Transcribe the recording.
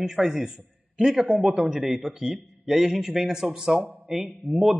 Gente faz isso? Clica com o botão direito aqui e aí a gente vem nessa opção em